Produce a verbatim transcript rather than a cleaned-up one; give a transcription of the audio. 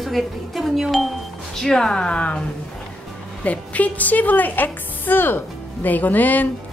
소개해드릴 이템은요, 짠! 네, Pitch Black X. 네, 이거는